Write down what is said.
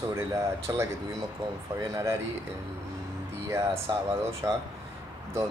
Sobre la charla que tuvimos con Fabián Harari el día sábado ya,